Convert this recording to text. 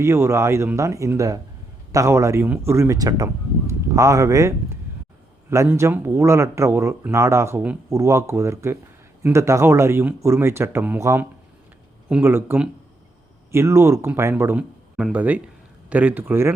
ஒரு ஆயுதம்தான் இந்த தகவல் அறியும் உரிமைச் சட்டம். ஆகவே லஞ்சம் ஊழலற்ற ஒரு நாடாகவும் உருவாக்குவதற்கு இந்த தகவல் அறியும் உரிமைச் சட்டம் முகாம் உங்களுக்கும் எல்லோருக்கும் பயன்படும் என்பதை தெரிவித்துக் கொள்கிறேன்.